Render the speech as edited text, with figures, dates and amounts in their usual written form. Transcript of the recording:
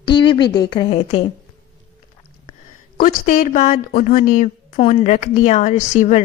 TV भी देख रहे थे। कुछ देर बाद उन्होंने फ़ोन रख दिया, रिसीवर।